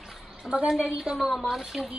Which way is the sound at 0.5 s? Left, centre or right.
Centre.